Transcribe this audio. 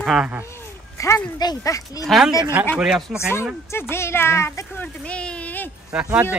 Ha. Qanday baxtliman men. Ko'ryapsizmi, qaynona? Shuncha joylarni ko'rdim, ey. Rahmat.